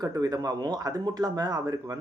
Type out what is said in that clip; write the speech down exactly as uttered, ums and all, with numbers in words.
கட்டும் விதமாவும், அது மட்டும் இல்லாம அவருக்கு வந்து.